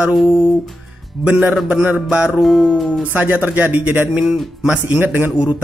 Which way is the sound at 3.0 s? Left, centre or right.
Right.